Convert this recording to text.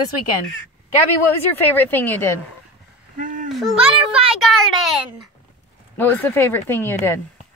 This weekend. Gabby, what was your favorite thing you did? Butterfly garden. What was the favorite thing you did?